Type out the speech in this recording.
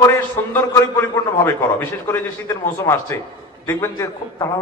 করে সুন্দর করে পরিপূর্ণভাবে করো। বিশেষ করে যে শীতের মৌসুম আসছে, দেখবেন যে খুব তাড়াহুড়ো।